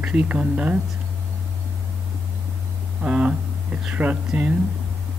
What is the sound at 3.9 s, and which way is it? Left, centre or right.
Speech, right.